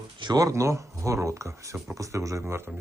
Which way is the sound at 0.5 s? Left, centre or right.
Right.